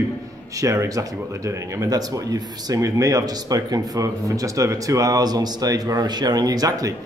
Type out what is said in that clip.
Share exactly what they're doing. I mean, that's what you've seen with me. I've just spoken for just over 2 hours on stage where I'm sharing exactly.